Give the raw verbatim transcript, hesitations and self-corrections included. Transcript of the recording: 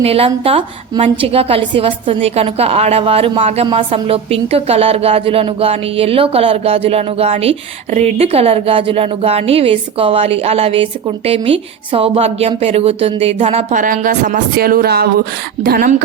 నెలంతా మంచిగా కలిసి వస్తుంది. కనుక ఆడవారు మాఘమాసంలో పింక్ కలర్ గాజులను కానీ, ఎల్లో కలర్ గాజులను కానీ, రెడ్ కలర్ గాజులను కానీ వేసుకోవాలి. అలా వేసుకుంటే మీ సౌభాగ్యం పెరుగుతుంది. ధనపరంగా సమస్యలు రావు. ధనం.